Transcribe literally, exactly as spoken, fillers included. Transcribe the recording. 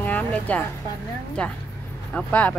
งามเลยจ้ะ จ้ะ เอาป้าไป